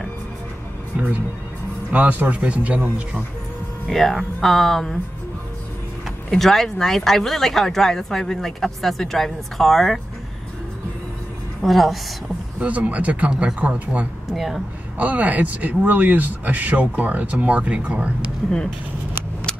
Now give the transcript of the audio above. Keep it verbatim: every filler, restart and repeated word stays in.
There isn't. Not a lot of storage space in general in this trunk. Yeah. Um, it drives nice. I really like how it drives. That's why I've been like obsessed with driving this car. What else? It's a, it's a compact car, that's why. Yeah. Other than that, it's it really is a show car. It's a marketing car. Mm-hmm.